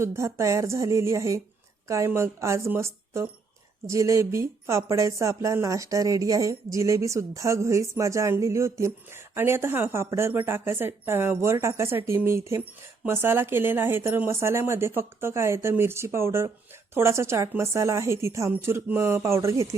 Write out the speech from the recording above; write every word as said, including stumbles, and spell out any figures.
सुद्धा तयार झालेली आहे. काय मग आज मस्त जिलेबी फाफड्याचा आपला नाश्ता रेडी आहे. जिलेबीसुद्धा घरीच माझ्या आणलेली होती. आणि आता हा फाफड्यावर टाकायसाठी वर टाकायसाठी मी इथे मसाला केलेला आहे. तर मसाल्यामध्ये फक्त काय तर मिरची पावडर, थोडासा चाट मसाला आहे, तिथं आमचूर पावडर घेतली.